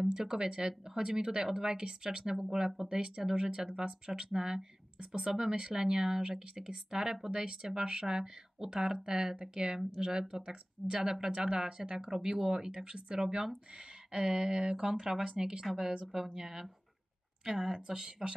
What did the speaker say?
Tylko wiecie, chodzi mi tutaj o dwa jakieś sprzeczne w ogóle podejścia do życia, dwa sprzeczne sposoby myślenia, że jakieś takie stare podejście wasze, utarte, takie, że to tak z dziada pradziada się tak robiło i tak wszyscy robią, kontra właśnie jakieś nowe zupełnie coś waszego.